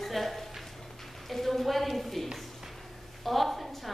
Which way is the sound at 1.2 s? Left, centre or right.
Centre.